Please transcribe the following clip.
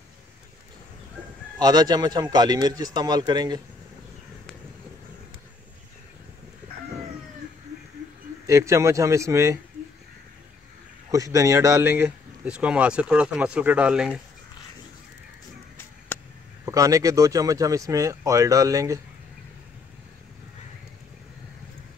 आधा चम्मच हम काली मिर्च इस्तेमाल करेंगे। 1 चम्मच हम इसमें खुश्क धनिया डाल लेंगे। इसको हम हाथ से थोड़ा सा मसल के डाल लेंगे। पकाने के 2 चम्मच हम इसमें ऑयल डाल लेंगे।